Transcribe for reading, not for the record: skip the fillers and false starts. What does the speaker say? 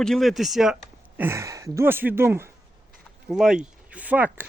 Поділитися досвідом, лайфхак.